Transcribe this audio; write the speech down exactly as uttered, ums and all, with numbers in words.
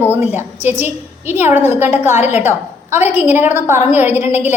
പോകുന്നില്ല. ചേച്ചി, ഇനി അവിടെ നിൽക്കേണ്ട കാര്യമില്ല കേട്ടോ. അവരൊക്കെ ഇങ്ങനെ കിടന്ന് പറഞ്ഞു കഴിഞ്ഞിട്ടുണ്ടെങ്കിൽ.